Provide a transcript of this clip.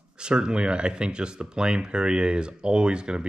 Certainly, I think just the plain Perrier is always going to be